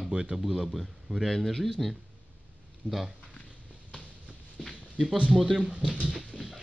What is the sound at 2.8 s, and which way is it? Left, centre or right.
Speech, left.